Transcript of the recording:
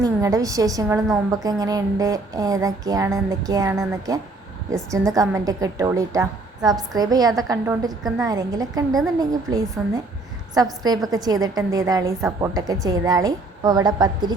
നിങ്ങളുടെ വിശേഷങ്ങളും നോമ്പൊക്കെ എങ്ങനെയുണ്ട്, ഏതൊക്കെയാണ് എന്തൊക്കെയാണ് എന്നൊക്കെ ജസ്റ്റ് ഒന്ന് കമൻറ്റൊക്കെ ഇട്ടോളിട്ടാ. സബ്സ്ക്രൈബ് ചെയ്യാതെ കണ്ടുകൊണ്ടിരിക്കുന്ന ആരെങ്കിലൊക്കെ ഉണ്ടെന്നുണ്ടെങ്കിൽ പ്ലീസ് ഒന്ന് സബ്സ്ക്രൈബൊക്കെ ചെയ്തിട്ട് എന്ത് ചെയ്താളി, സപ്പോർട്ടൊക്കെ ചെയ്താളി. അപ്പോൾ ഇവിടെ പത്തിരി.